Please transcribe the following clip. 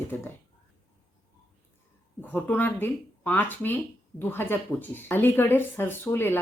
যেতে দেয়। ঘটনার দিন 5 মে 2025 আলিগড়ের সরসোল।